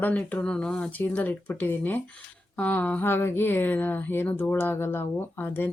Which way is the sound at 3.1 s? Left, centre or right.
Left.